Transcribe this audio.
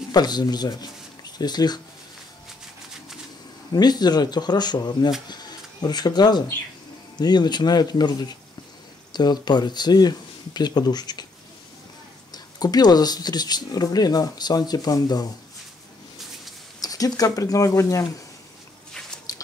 Пальцы замерзают. Если их вместе держать, то хорошо. А у меня ручка газа, и начинает мерзнуть этот палец. И здесь подушечки. Купила за 130 рублей на Санти Пандау. Скидка предновогодняя.